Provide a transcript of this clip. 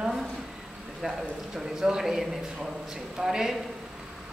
Ktoré zohrejeme v horúcej pare.